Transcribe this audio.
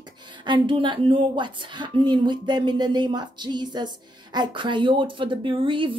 and do not know what's happening with them in the name of Jesus. I cry out for the bereaved.